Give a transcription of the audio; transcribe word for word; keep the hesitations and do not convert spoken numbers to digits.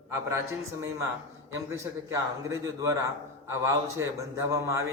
આ પ્રાચીન સમયમાં એમ કહી શકાય કે આ અંગ્રેજો દ્વારા આ વાવ છે બંધાવવામાં આવી.